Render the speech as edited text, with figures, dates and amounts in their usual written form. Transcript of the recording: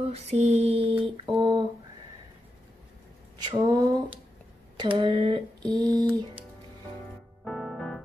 C O 4 3 E.